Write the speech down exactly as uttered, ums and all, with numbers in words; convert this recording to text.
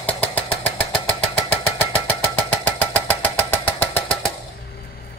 (no speech)